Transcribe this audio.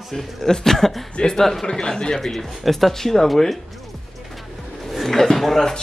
Sí. Está mejor que la tuya, Philip. Está chida, güey. Y las morras.